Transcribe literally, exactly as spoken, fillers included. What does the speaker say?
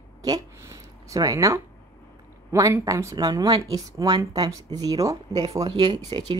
Okay, so right now one times ln one is one times zero. Therefore here is actually